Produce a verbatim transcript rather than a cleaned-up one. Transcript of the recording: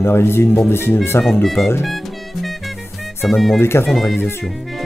On a réalisé une bande dessinée de cinquante-deux pages. Ça m'a demandé quatre ans de réalisation.